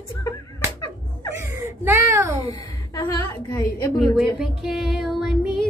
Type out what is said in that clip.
No. Aha, guy, hebu Niwe rudia. Pekee.